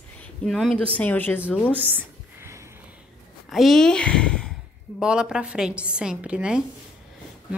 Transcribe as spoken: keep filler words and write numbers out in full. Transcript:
Em nome do Senhor Jesus. Aí, bola pra frente sempre, né?